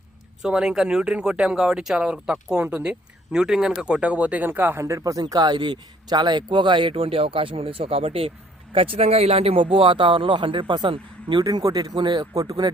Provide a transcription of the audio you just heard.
So మనం ఇంకా న్యూట్రిన్ కొట్టాం కాబట్టి చాలా వరకు తక్కువ ఉంటుంది. న్యూట్రిన్ కనుక కొట్టకపోతే కనుక 100% ఇంకా ఇది చాలా ఎక్కువగా అయ్యేటువంటి అవకాశం ఉంది. సో కాబట్టి ఖచ్చితంగా ఇలాంటి మబ్బు వాతావరణంలో 100% న్యూట్రిన్ కొట్టుకునే.